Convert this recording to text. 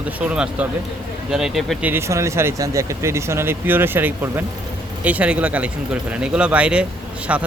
শোরুমে আসতে হবে। যারা এই টাইপের ট্রেডিশনালি শাড়ি চান, যে একটা ট্রেডিশনালি পিওরের শাড়ি পরবেন, এই শাড়িগুলো কালেকশন করে ফেলেন। এগুলো বাইরে 7,000।